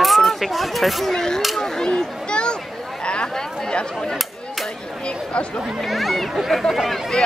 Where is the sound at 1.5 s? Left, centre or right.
Centre.